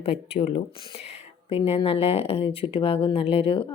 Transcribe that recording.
പറ്റുള്ളൂ. പിന്നെ നല്ല ചുറ്റുഭാഗവും നല്ലൊരു.